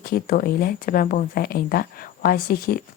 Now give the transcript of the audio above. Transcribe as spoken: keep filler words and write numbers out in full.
ခိတိုအိလေဂျပန်ပုံစံအိမ်တာဝါရှိခိ။